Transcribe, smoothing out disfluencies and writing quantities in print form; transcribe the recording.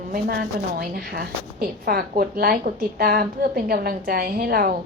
ไม่มากก็น้อยนะคะ ฝากกดไลค์กดติดตามเพื่อเป็นกำลังใจให้เรา